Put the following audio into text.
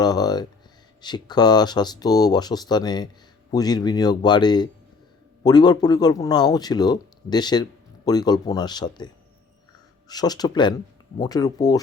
হয়। শিক্ষা, স্বাস্থ্য, বাসস্থানে পুঁজির বিনিয়োগ বাড়ে। পরিবার পরিকল্পনাও ছিল দেশের পরিকল্পনার সাথে। ষষ্ঠ প্ল্যান মোটের উপর।